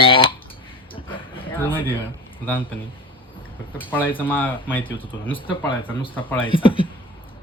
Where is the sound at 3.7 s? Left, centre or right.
Centre.